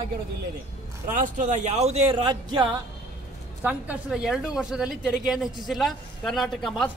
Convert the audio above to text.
ಆಗಿರೋದಿಲ್ಲ. ರಾಷ್ಟ್ರದ ಯಾವುದೇ ರಾಜ್ಯ ಸಂಕಷ್ಟದ 2 ವರ್ಷದಲ್ಲಿ ತೆರಿಗೆಯನ್ನು ಹೆಚ್ಚಿಸಿಲ್ಲ, ಕರ್ನಾಟಕ ಮಾತ್ರ.